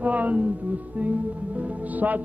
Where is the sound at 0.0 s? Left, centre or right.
Right.